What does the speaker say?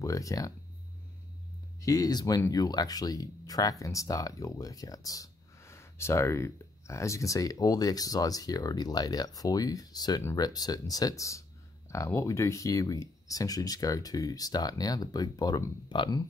Workout. Here is when you'll actually track and start your workouts. So as you can see, all the exercises here are already laid out for you, certain reps, certain sets. What we do here, we essentially just go to start now, the big bottom button.